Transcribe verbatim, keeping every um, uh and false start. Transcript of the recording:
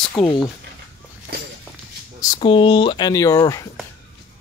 School. School and your.